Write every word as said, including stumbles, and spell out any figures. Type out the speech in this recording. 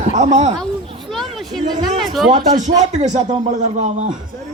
ஆமா. ஸ்லோ மோஷன்ல தானே. ஓட்டா சோத்துக்கு சத்தம் பழக்கிறான் அவன்.